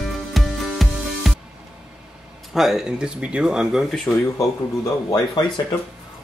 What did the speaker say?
Hi, in this video I'm going to show you how to do the Wi-Fi setup.